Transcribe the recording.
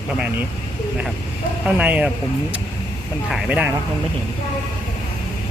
ประมาณนี้นะครับ ข้างในอะผม มันถ่ายไม่ได้เนาะมันไม่เห็น